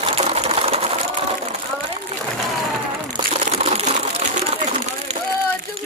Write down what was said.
Orange.